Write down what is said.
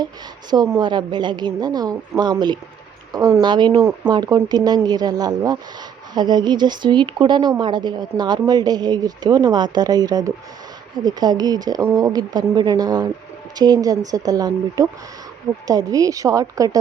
ಸೋಮವಾರ ಬೆಳಗ್ಗೆಯಿಂದ ನಾವು ಮಾಮೂಲಿ ನಾವೇನು ಮಾಡ್ಕೊಂಡು ತಿನ್ನೋಂಗಿರಲ್ಲ ಅಲ್ವಾ, ಹಾಗಾಗಿ ಜಸ್ಟ್ ಸ್ವೀಟ್ ಕೂಡ ನಾವು ಮಾಡೋದಿಲ್ಲ. ಅವತ್ತು ನಾರ್ಮಲ್ ಡೇ ಹೇಗಿರ್ತೀವೋ ನಾವು ಆ ಥರ ಇರೋದು. ಅದಕ್ಕಾಗಿ ಹೋಗಿದ್ದು ಬಂದುಬಿಡೋಣ, ಚೇಂಜ್ ಅನಿಸುತ್ತಲ್ಲ ಅಂದ್ಬಿಟ್ಟು ಹೋಗ್ತಾಯಿದ್ವಿ. Short cut.